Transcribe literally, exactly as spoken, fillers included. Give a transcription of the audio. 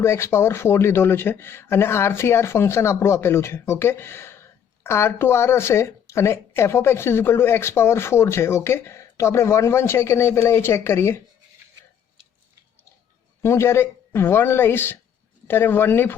X power four લીધેલું છે અને આરથી આર ફંક્શન આપણું આપેલું છે okay R two R હશે અને f of x is equal to x power four છે ઓકે તો આપણે વન વન છે કે નહીં પહેલાં એ ચેક કરીએ હું જ્યારે વન લઈશ ત્યારે વનની.